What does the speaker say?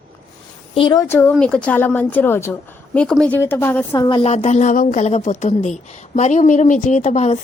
ఈరోజు మీకు చాలా మంచి రోజు. మీకు మీ జీవిత భాగస్వామి వల్ల ధనలాభం కలగబోతుంది. మరియు మీరు మీ జీవిత భాగస్వామి.